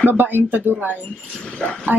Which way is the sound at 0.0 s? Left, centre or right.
Right.